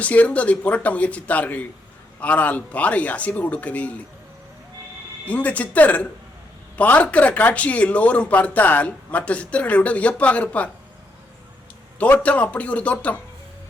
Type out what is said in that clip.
சேர்ந்து அதை புரட்ட முயற்சித்தார்கள். ஆனால் பாறை அசைவு கொடுக்கவே இல்லை. இந்த சித்தர் பார்க்கிற காட்சியை எல்லோரும் பார்த்தால் மற்ற சித்தர்களை விட வியப்பாக இருப்பார். தோற்றம் அப்படி ஒரு தோற்றம்.